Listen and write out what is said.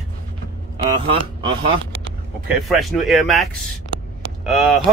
Okay, fresh new Air Max.